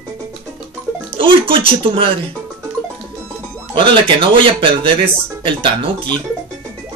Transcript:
Uy, coche tu madre. Ahora la que no voy a perder es el Tanuki.